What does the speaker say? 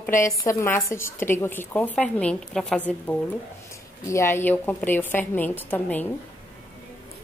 Comprei essa massa de trigo aqui com fermento pra fazer bolo. E aí eu comprei o fermento também.